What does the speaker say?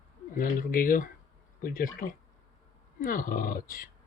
Na drugiego? Pójdziesz tu? No chodź.